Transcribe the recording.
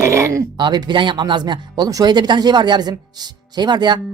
Abi plan yapmam lazım ya. Oğlum şu evde bir tane şey vardı ya bizim. Şş, şey vardı ya.